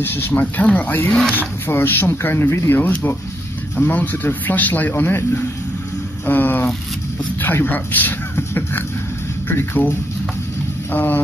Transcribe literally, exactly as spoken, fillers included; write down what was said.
This is my camera I use for some kind of videos, but I mounted a flashlight on it uh, with tie wraps. Pretty cool. Uh,